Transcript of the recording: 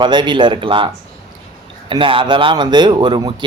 பதவியில் இருக்கலாம். என்ன அதெல்லாம் வந்து ஒரு முக்கிய.